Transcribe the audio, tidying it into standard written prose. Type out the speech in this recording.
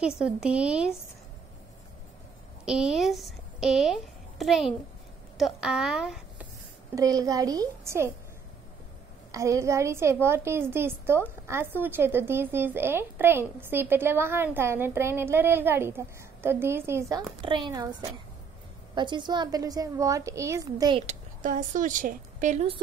લખીશું, "This is a train." તો આ રેલગાડી છે, આ રેલગાડી છે. What is this? તો આ શું છે? તો "This is a train." Ship એટલે વહાણ થાય અને ટ્રેન એટલે રેલગાડી થાય, તો "This is a train" આવશે. પછી શું આપેલું છે? What is that? તો આ શું છે? પેલું.